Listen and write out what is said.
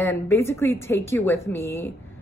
And basically take you with me.